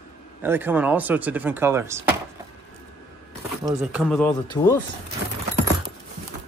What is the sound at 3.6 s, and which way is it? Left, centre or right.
Speech, centre.